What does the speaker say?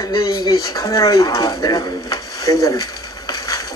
근데 이게 카메라가 이렇게 있기 때문에 괜찮아요.